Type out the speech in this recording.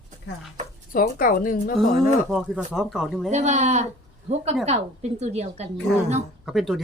ค่ะ 291เนาะพ่อเนาะ พอคิดว่า291แล้ว แต่ว่าหกกับเก่าเป็นตัวเดียวกันอยู่เนาะ ก็เป็นตัว